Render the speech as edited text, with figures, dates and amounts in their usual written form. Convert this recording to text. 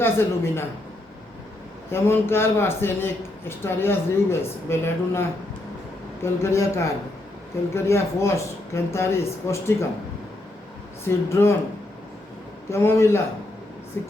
Alumina, Ammon carb, arsenic, Starius rubens, belladonna, Calcarea carb, Calcarea phos, Cantharis, Causticum, Cedron, Chamomilla.